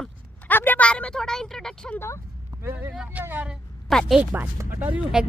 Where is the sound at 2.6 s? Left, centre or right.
Right.